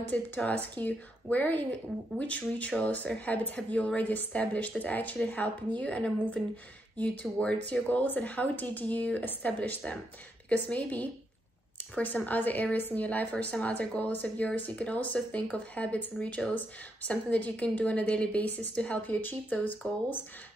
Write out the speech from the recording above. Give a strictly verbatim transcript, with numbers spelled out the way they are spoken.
Wanted to ask you, where in which rituals or habits have you already established that are actually helping you and are moving you towards your goals, and how did you establish them? Because maybe for some other areas in your life or some other goals of yours, you can also think of habits and rituals, something that you can do on a daily basis to help you achieve those goals.